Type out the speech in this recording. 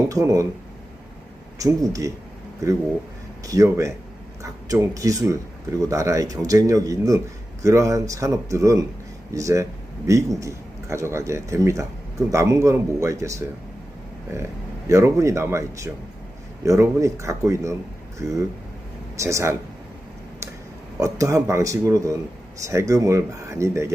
영토는 중국이, 그리고 기업의 각종 기술 그리고 나라의 경쟁력이 있는 그러한 산업들은 이제 미국이 가져가게 됩니다. 그럼 남은 거는 뭐가 있겠어요? 예, 여러분이 남아있죠. 여러분이 갖고 있는 그 재산, 어떠한 방식으로든 세금을 많이 내게.